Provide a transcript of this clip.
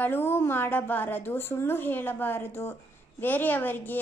ಕಳುವು ಮಾಡಬಾರದು, ಸುಳ್ಳು ಹೇಳಬಾರದು, ಬೇರೆಯವರಿಗೆ.